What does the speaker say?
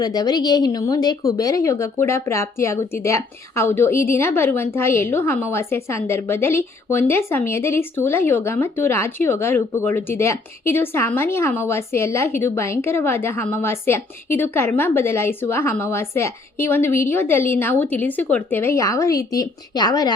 ದವರಿಗೆ ಇನ್ನು ಮುಂದೆ ಕುಬೇರ ಯೋಗ ಕೂಡ ಪ್ರಾಪ್ತಿಯಾಗುತ್ತಿದೆ. ಹೌದು, ಈ ದಿನ ಬರುವಂತಹ ಎಳ್ಳು ಅಮಾವಾಸ್ಯೆ ಸಂದರ್ಭದಲ್ಲಿ ಒಂದೇ ಸಮಯದಲ್ಲಿ ಸ್ಥೂಲ ಯೋಗ ಮತ್ತು ರಾಜಯೋಗ ರೂಪುಗೊಳ್ಳುತ್ತಿದೆ. ಇದು ಸಾಮಾನ್ಯ ಅಮಾವಾಸ್ಯೆ ಅಲ್ಲ, ಇದು ಭಯಂಕರವಾದ ಅಮಾವಾಸ್ಯೆ. ಇದು ಕರ್ಮ ಬದಲಾಯಿಸುವ ಅಮಾವಾಸ್ಯೆ. ಈ ಒಂದು ವಿಡಿಯೋದಲ್ಲಿ ನಾವು ತಿಳಿಸಿಕೊಡ್ತೇವೆ ಯಾವ ರೀತಿ ಯಾವ.